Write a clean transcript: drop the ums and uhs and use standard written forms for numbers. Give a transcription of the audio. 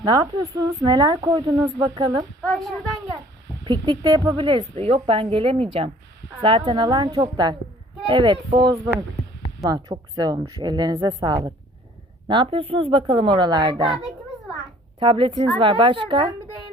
Ne yapıyorsunuz? Neler koydunuz bakalım? Bak şuradan gel. Piknik de yapabiliriz. Yok, ben gelemeyeceğim. Zaten alan çok dar. Evet, bozdun. Ama çok güzel olmuş. Ellerinize sağlık. Ne yapıyorsunuz bakalım oralarda? Tabletimiz var. Tabletiniz var. Başka? Ben bir de